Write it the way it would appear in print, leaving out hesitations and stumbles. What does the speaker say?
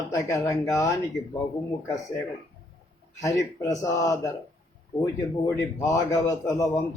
నాటక రంగానికి బహుముఖ సేవ. హరిప్రసాదరావు కూచిపూడి భాగవతుల.